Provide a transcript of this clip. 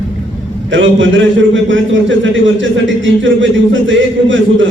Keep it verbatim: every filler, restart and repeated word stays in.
तेव्हा पंधराशे रुपये पाच वर्षासाठी, वर्षासाठी तीनशे रुपये दिवसाचं, एक रुपया सुद्धा.